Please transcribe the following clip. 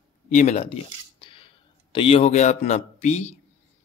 ये मिला दिया, तो ये हो गया अपना P।